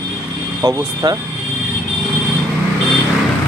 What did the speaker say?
অবস্থা।